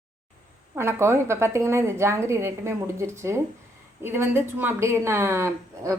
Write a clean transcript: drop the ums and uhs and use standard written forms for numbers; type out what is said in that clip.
வணக்கம். இப்போ பார்த்தீங்கன்னா இந்த ஜாங்கிரி ரெண்டுமே முடிஞ்சிருச்சு. இது வந்து சும்மா அப்படியே நான்.